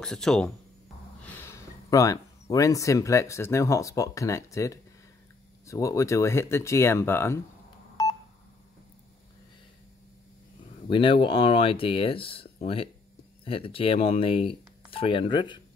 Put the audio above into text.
At all. Right, we're in Simplex, there's no hotspot connected. So what we'll do, we'll hit the GM button. We know what our ID is. We'll hit the GM on the 300.